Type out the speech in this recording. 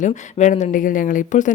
വേണമെന്നുണ്ടെങ്കിൽ ഞങ്ങൾ ഇപ്പോൾ തന്നെ.